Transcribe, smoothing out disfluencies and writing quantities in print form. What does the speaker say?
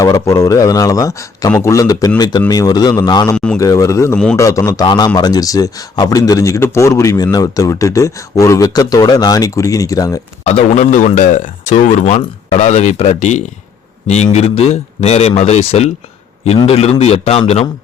வரப்போறவர். அதனால தான் தமக்குள்ள இந்த பெண்மை தன்மையும் வருது, அந்த நாணமும் வருது, இந்த மூன்றாவது தனம் தானாக மறைஞ்சிருச்சு அப்படின்னு தெரிஞ்சுக்கிட்டு போர் புரியும் எண்ணத்தை விட்டுட்டு ஒரு வெக்கத்தோட நாணி குறுகி நிற்கிறாங்க. அதை உணர்ந்து கொண்ட சிவபெருமான் தடாதகை பிராட்டி, நீ இங்கிருந்து நேரே மதுரை செல், இன்றிலிருந்து 8ஆம் தினம்